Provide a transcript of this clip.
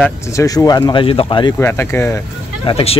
حتى شي واحد ما غيجي يدق عليك ويعطيك شي.